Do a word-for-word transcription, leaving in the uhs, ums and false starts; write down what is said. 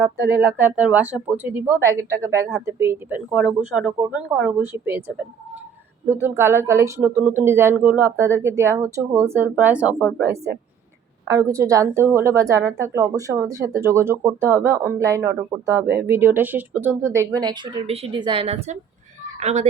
আপনার এলাকায় আপনার বাসা পৌঁছে দিব। ব্যাগের টাকা ব্যাগ হাতে পেয়ে দিবেন। ঘরে বসে অর্ডার করবেন, ঘরে বসে পেয়ে যাবেন। নতুন কালার কালেকশন, নতুন নতুন ডিজাইনগুলো আপনাদেরকে দেওয়া হচ্ছে wholesale price, offer প্রাইসে। আরও কিছু জানতে হলে বা জানার থাকলে অবশ্যই আমাদের সাথে যোগাযোগ করতে হবে, অনলাইন অর্ডার করতে হবে। ভিডিওটা শেষ পর্যন্ত দেখবেন, একশোটার বেশি ডিজাইন আছে আমাদের।